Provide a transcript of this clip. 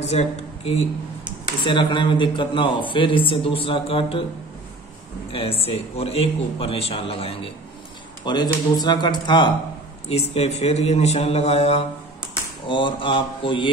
Exact कि इसे रखने में दिक्कत ना हो। फिर इससे दूसरा कट ऐसे और एक ऊपर निशान लगाएंगे। और ये जो दूसरा कट था इस पे फिर ये निशान लगाया और आपको ये।